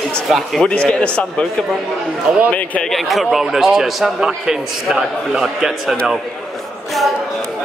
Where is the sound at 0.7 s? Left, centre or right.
Centre.